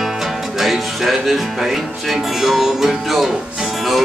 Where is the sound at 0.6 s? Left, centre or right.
Centre.